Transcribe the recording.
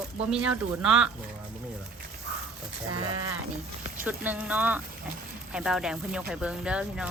บ่มีแนวดูดเนาะ บ่มีหรอต้องแถม จ้า หลอด นี่ ชุดหนึ่งเนาะให้เบาแดงเพิ่นยกให้เบิ่งเด้อพี่น้